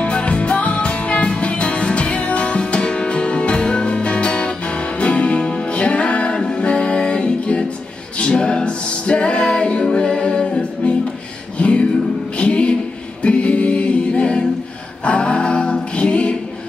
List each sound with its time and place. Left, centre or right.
0.0 s music: left